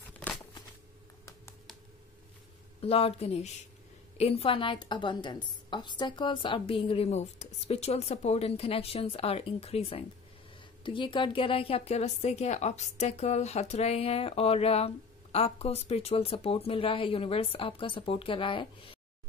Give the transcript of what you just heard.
Lord Ganesh, infinite abundance. Obstacles are being removed. Spiritual support and connections are increasing. तो ये card कह रहा है कि आपके रास्ते के ऑब्स्टेकल हट रहे हैं और आपको स्पिरिचुअल सपोर्ट मिल रहा है, यूनिवर्स आपका सपोर्ट कर रहा है।